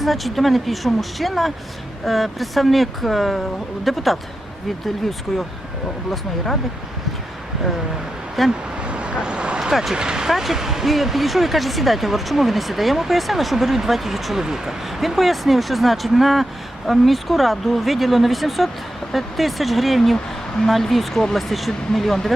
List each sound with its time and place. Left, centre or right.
0.0 s speech: centre
5.3 s speech: centre
8.4 s speech: centre
8.8 s vehicle: right
9.9 s speech: centre